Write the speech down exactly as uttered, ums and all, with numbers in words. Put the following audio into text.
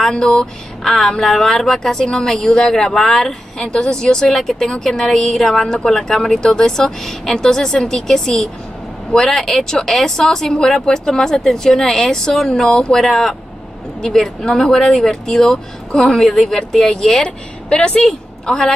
Um, la barba casi no me ayuda a grabar, entonces yo soy la que tengo que andar ahí grabando con la cámara y todo eso. Entonces sentí que si fuera hecho eso, si me fuera puesto más atención a eso, no fuera no me fuera divertido como me divertí ayer. Pero sí, ojalá.